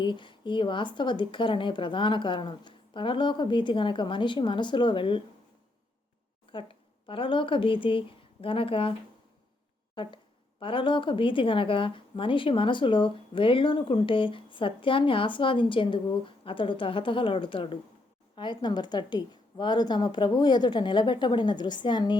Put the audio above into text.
ఈ వాస్తవ ధిక్కరణే ప్రధాన కారణం. పరలోక భీతి గనక మనిషి మనసులో పరలోక భీతి గనక మనిషి మనసులో వేళ్ళూనుకుంటే సత్యాన్ని ఆస్వాదించేందుకు అతడు తహతహలాడుతాడు. ఆయత్ నంబర్ 30. వారు తమ ప్రభువు ఎదుట నిలబెట్టబడిన దృశ్యాన్ని.